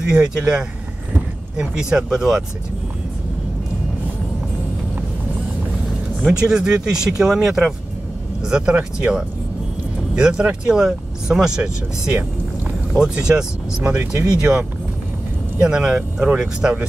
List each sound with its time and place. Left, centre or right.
0.1 s speech: centre
6.2 s speech: centre
12.1 s a sound: right
12.9 s speech: centre